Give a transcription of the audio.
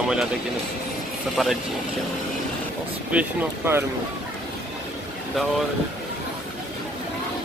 Dá uma olhada aqui nessa paradinha aqui, ó. Olha os peixes no aquário, mano. Da hora, né?